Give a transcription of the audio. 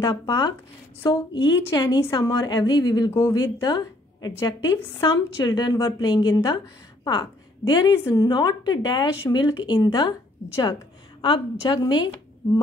The park. So each, any, some और every, we will go with the adjective. Some children were playing in the park. There is not dash milk in the jug. अब जग में।